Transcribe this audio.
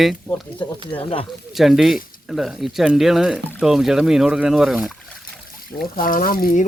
ചണ്ടി എന്താ, ഈ ചണ്ടിയാണ് ടോമിച്ചേട്ടൻ മീൻ കൊടുക്കണേന്ന് പറയുന്നത്. കാണാൻ മീൻ.